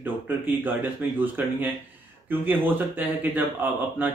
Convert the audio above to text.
doctor की guidance में use करनी है, क्योंकि हो सकता है कि जब आप अपना